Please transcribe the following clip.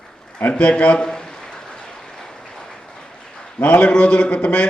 అంతేకాదు, 4 రోజుల క్రితమే.